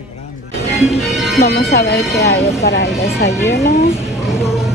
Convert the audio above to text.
Vamos a ver qué hay para el desayuno.